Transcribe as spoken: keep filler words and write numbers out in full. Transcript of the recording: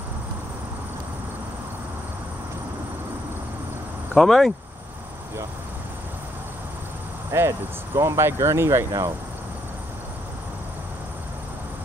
Coming? Yeah. Ed, it's going by Gurney right now.